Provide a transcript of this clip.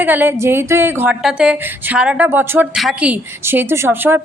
গেলে যেহেতু এই ঘরটাতে সারাটা বছর থাকি, সেহেতু সবসময়।